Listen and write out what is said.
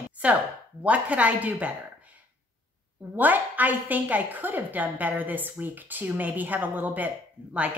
So what could I do better? What I think I could have done better this week to maybe have a little bit, like